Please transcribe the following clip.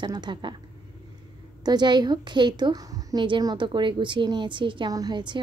থাকা। তো যাই হোক, এই তো নিজের মতো করে গুছিয়ে নিয়েছি। কেমন হয়েছে?